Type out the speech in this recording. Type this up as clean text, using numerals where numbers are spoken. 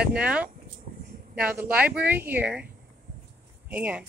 Now the library here, hang on.